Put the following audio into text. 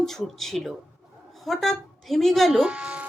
ছুটছিল, হঠাৎ থেমে গেল।